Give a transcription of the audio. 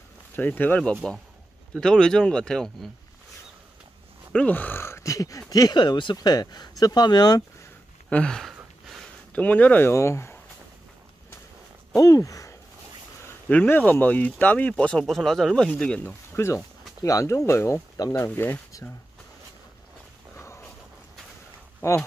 자, 이 대가리 봐봐. 저 대가리 왜 저런 것 같아요? 그리고 뒤에가 너무 습해. 습하면 쪽문 열어요. 어우, 열매가 막 이 땀이 뽀송뽀송 나잖아. 얼마나 힘들겠노. 그죠? 이게 안 좋은 거예요, 땀 나는 게. 자.